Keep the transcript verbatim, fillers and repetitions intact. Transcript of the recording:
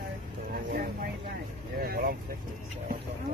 That's the way round. Yeah, well, I'm fifty, so I've got.